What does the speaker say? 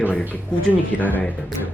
이렇게 꾸준히 기다려야 되고요.